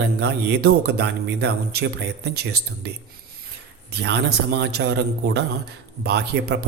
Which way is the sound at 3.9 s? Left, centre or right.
Right.